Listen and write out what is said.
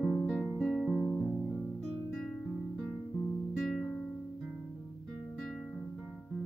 (no speech)